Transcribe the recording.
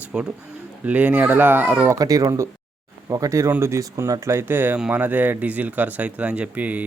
లేని ఎడల 1 2 1 2 తీసుకున్నట్లయితే మనదే డీజిల్ ఖర్చు అవుతుంది అని చెప్పి.